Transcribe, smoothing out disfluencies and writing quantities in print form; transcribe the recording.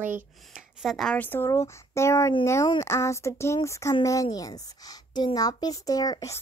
Said Aristotle. They are known as the king's companions. Do not be